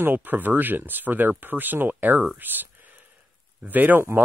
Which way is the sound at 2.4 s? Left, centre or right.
Right.